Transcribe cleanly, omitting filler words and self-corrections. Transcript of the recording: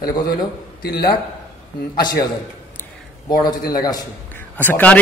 তাহলে কত হলো? 3,80,000। বড় হচ্ছে 3,80,000। আচ্ছা, কার?